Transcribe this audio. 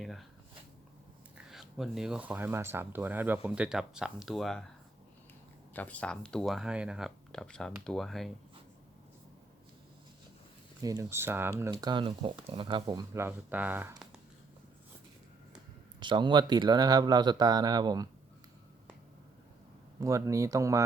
นะ วันนี้ก็ขอให้มา3ตัวนะครับเดี๋ยวผมจะจับ3ตัว จับ3ตัวให้นะครับ จับ3ตัวให้ มี13 19 16นะครับผมลาวสตาร์2งวดติดแล้วนะครับลาวสตาร์นะครับผม งวดนี้ต้องมา